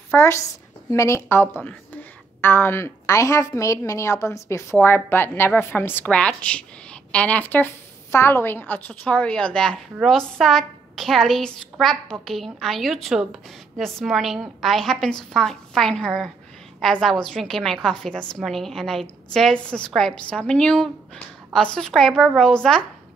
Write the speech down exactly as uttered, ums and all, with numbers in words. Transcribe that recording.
First mini album. Um, I have made mini albums before, but never from scratch. And after following a tutorial that Rosa Kelly Scrapbooking on YouTube this morning, I happened to find, find her as I was drinking my coffee this morning, and I did subscribe. So I'm a new uh, subscriber, Rosa.